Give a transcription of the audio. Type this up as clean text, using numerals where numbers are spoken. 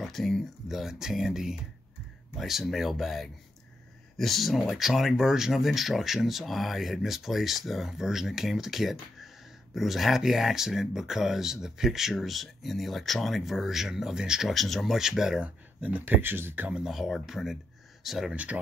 Constructing the Tandy Bison Mailbag. This is an electronic version of the instructions. I had misplaced the version that came with the kit, but it was a happy accident because the pictures in the electronic version of the instructions are much better than the pictures that come in the hard printed set of instructions.